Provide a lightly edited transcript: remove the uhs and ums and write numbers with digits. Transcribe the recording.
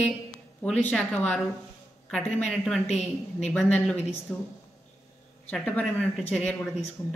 Police శాఖ వారు కఠినమైనటువంటి నిబంధనలు విధిస్తూ చట్టపరమైనటువంటి చర్యలు కూడా తీసుకుంటారు.